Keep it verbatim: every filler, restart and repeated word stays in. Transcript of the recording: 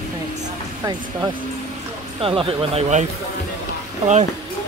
Thanks. Thanks, guys. I love it when they wave. Hello.